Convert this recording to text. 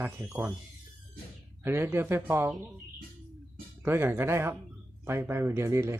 ตัดเหียก่อน อันนี้เดี๋ยวไปผ่อตวยกั๋นก็ได้ครับ ไปเดี๋ยวนี้เลย